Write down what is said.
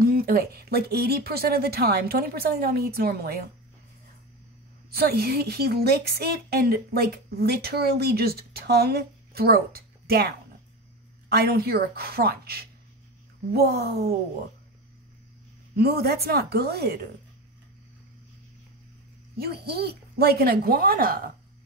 Okay, like 80% of the time, 20% of the time he eats normally. So he licks it and like literally just tongue, throat, down. I don't hear a crunch. Whoa. Moo, that's not good. You eat like an iguana.